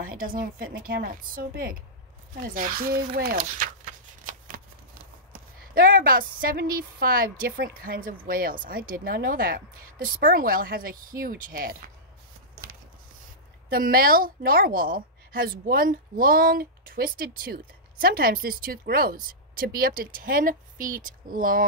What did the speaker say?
It doesn't even fit in the camera. It's so big. That is a big whale. There are about 75 different kinds of whales. I did not know that. The sperm whale has a huge head. The male narwhal has one long, twisted tooth. Sometimes this tooth grows to be up to 10 feet long.